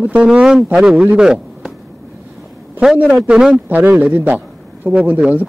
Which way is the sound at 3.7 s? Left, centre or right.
Right.